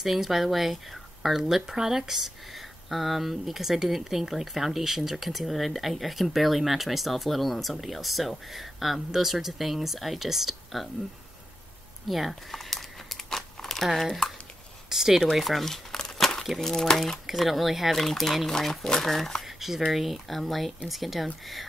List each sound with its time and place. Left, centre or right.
0.0 s a woman's voice: centre
1.7 s speech: centre
2.5 s a woman's voice: centre
12.1 s a woman's voice: centre
12.4 s crumpling: centre
13.9 s a woman's voice: centre
14.9 s a woman's voice: centre
15.6 s speech: centre
16.2 s a sound: centre
16.6 s speech: centre
17.3 s a woman's voice: centre
17.9 s speech: centre
19.4 s a woman's voice: centre